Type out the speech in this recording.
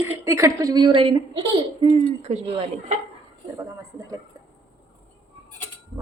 तिखट खुशबू येऊ राहिली ना, खुशबूवाली. तर बघा, मस्त झाले.